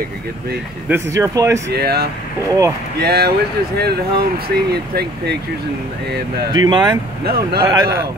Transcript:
Good to meet you. This is your place? Yeah. Oh. Yeah, we was just headed home, seeing you take pictures and Do you mind? No, not at all.